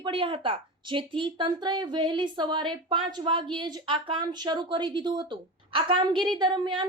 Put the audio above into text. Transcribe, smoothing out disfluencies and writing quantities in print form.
પડ્યા હતા, જેથી તંત્રએ વહેલી સવારે 5 વાગ્યે જ આ કામ શરૂ કરી દીધું હતું. આ કામગીરી દરમિયાન